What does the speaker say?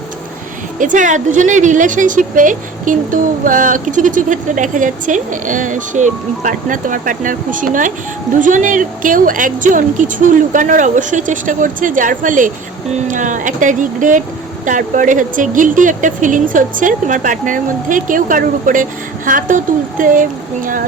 এছাড়া দুজনের রিলেশনশিপে কিন্তু কিছু কিছু ক্ষেত্রে দেখা যাচ্ছে সে পার্টনার, তোমার পার্টনার খুশি নয়। দুজনের কেউ একজন কিছু লুকানোর অবশ্যই চেষ্টা করছে, যার ফলে একটা রিগ্রেট, তারপরে হচ্ছে গিলটি একটা ফিলিংস হচ্ছে তোমার পার্টনারের মধ্যে। কেউ কারোর উপরে হাতও তুলতে